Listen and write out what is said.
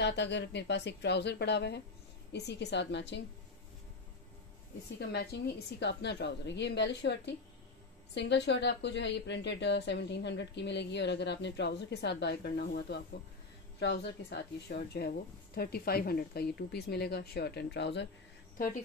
साथ अगर मेरे पास एक ट्राउज़र पड़ा हुआ है, इसी के साथ मैचिंग, इसी का मैचिंग नहीं, इसी का अपना ट्राउज़र है। ये एम्बेलिश शर्ट थी, सिंगल शर्ट आपको जो है ये प्रिंटेड 1700 की मिलेगी, और अगर आपने ट्राउज़र के साथ बाय करना हुआ तो आपको ट्राउज़र के साथ ये शर्ट जो है वो 3500 का ये टू पीस मिलेगा, shirt and trouser. 30।